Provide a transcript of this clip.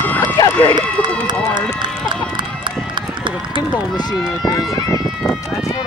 It was hard. Like a pinball machine right there. That's what.